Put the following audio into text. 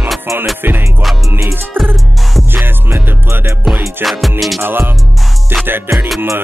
My phone if it ain't Guapanese. Just met the plug, that boy he Japanese. Hello? This that dirty mud.